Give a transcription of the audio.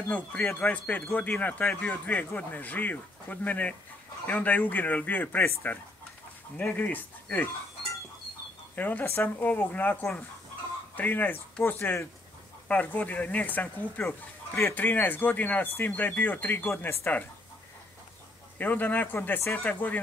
Jednog prije 25 godina, taj je bio 2 godine živ kod mene i onda je uginuo jer bio je prestar. Ne grist, ej. E onda sam ovog nakon 13, poslije par godina, njeg sam kupio prije 13 godina, s tim da je bio 3 godine star. I onda nakon desetak godina